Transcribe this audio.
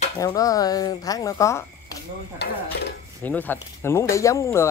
Heo đó tháng nó có. Nuôi thịt đó hả? Thì nuôi thịt, mình muốn để giống cũng được.